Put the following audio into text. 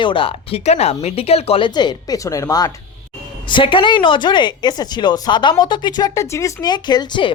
ওরা। ঠিকানা মেডিকেল কলেজের পেছনের মাঠ। সেখানেই নজরে এসেছিল সাদা মতো কিছু একটা জিনিস নিয়ে খেলছে।